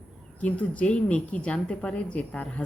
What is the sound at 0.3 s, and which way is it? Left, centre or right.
A woman's voice, left.